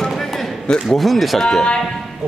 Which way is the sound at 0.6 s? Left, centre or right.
Centre.